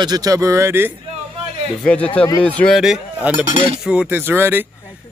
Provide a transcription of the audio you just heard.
Vegetable ready. The vegetable is ready and the breadfruit is ready.